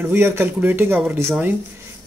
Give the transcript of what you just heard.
And we are calculating our design.